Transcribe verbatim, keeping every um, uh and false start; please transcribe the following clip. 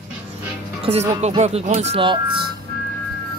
Because it's got broken coin slots.